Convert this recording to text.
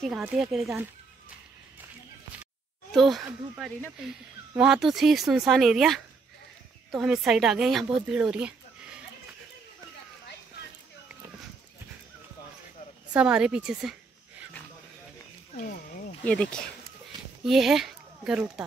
कहाँ थी अकेले जाना। तो वहाँ तो थी सुनसान एरिया, तो हम इस साइड आ गए। यहाँ बहुत भीड़ हो रही है, सब आ रहे पीछे से। ये देखिए, ये है गरुड़ ताल।